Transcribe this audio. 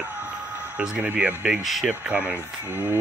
There's going to be a big ship coming.